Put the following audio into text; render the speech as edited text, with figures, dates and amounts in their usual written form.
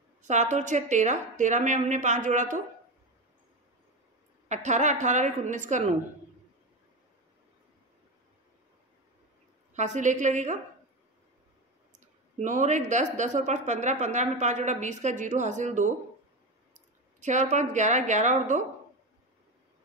7 और 6 13, 13 में हमने 5 जोड़ा तो 18, 18 और 1 19 का 9, हासिल 1 लगेगा। 9 और 1 10, 10 और 5 15, 15 में 5 जोड़ा 20 का 0, हासिल 2। 6 और 5 11, 11 और 2।